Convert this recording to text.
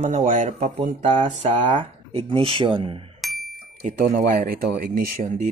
Na wire papunta sa ignition. Ito na wire, ito ignition.